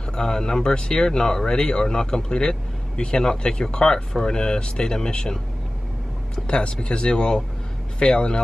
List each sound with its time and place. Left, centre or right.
0.1 s speech: centre